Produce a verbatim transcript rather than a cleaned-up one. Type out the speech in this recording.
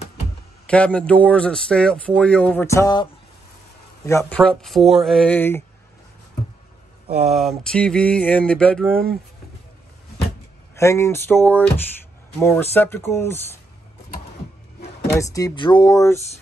Cabinet doors that stay up for you over top. You got prep for a, um, T V in the bedroom. Hanging storage, more receptacles, nice deep drawers.